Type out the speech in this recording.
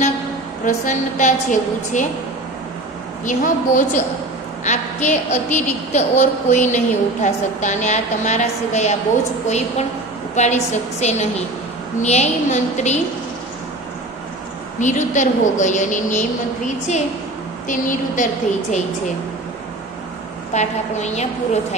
પ્રસન્નતા જેવું છે. યહ બોજ આપકે અતિરિક્ત ઓર કોઈ નહીં ઉઠા શકતા. અને આ તમારા સિવાય આ બોજ કોઈ પણ ઉપાડી શકશે નહીં. ન્યાયમંત્રી નિરુત્તર હો ગયે. અને ન્યાયમંત્રી છે તે નિરુત્તર થઈ જાય છે. પાઠ આપણો અહીંયા પૂરો થાય.